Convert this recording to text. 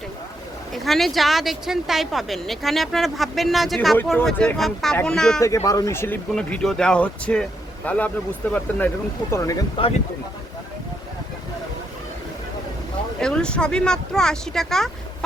এখানে যা দেখছেন তাই পাবেন। এখানে আপনারা ভাববেন না যে কাপড় হয়তো বা পাবো না। থেকে 12 মিশিলি কোনো ভিডিও দেওয়া হচ্ছে, তাহলে আপনি বুঝতে পারতেন না এটা কোনো প্রতারণা, কিন্তু তা কিন্তু না। এগুলো সবই মাত্র 80 টাকা।